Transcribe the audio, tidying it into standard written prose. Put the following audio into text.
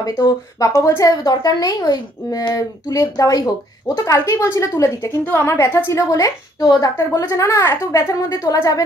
তো বাপ্পা বলছে দরকার নেই, ওই তুলে দেওয়াই হোক। ও তো কালকেই বলছিল তুলে দিতে, কিন্তু আমার ব্যথা ছিল বলে তো ডাক্তার বললো যে না না, এত ব্যথার মধ্যে তোলা যাবে।